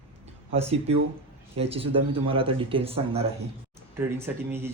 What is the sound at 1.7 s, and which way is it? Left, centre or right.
Speech, centre.